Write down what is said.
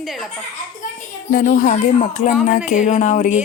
ನಾನು ಹಾಗೆ ಮಕ್ಕಳನ್ನು ಕೇಳೋಣ, ಅವರಿಗೆ.